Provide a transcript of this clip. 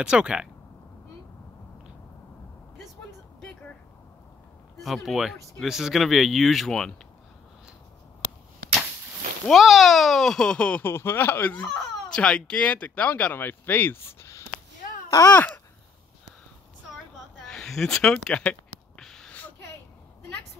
It's okay. This one's bigger. Oh boy, this is gonna be a huge one. Whoa! That was gigantic. That one got on my face. Yeah. Ah! Sorry about that. It's okay. Okay, the next